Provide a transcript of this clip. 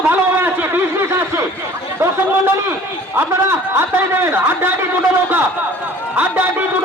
ভালোভাবে আছে, 20-20 আছে। দর্শক মন্ডলী, আপনারা হাততালি দেবেন। আড্ডাআড্ডি দুটো নৌকা, আড্ডাআড্ডি দুটো।